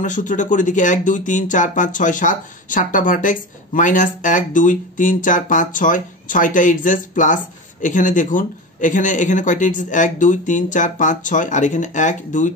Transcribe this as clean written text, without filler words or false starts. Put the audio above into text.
আমরা সূত্রটা করে দেখি, 1 2 3 4 5 6 7, 7টা ভার্টেক্স মাইনাস 1 2 3 4 5 6, 6টা এডজেস প্লাস এখানে দেখুন এখানে কয়টা এডজেস, 1 2 3 4 5 6, আর এখানে 1 2।